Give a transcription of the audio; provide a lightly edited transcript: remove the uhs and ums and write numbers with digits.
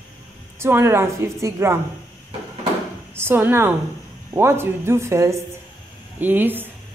250 gram. So now what you do first is